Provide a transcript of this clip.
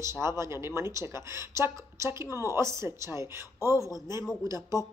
Dešavanja, nema ničega. Čak imamo osjećaj, ovo ne mogu da.